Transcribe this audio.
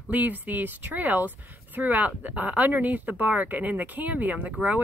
Leaves these trails throughout underneath the bark and in the cambium, the